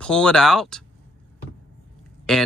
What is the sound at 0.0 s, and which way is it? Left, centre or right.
Speech, centre.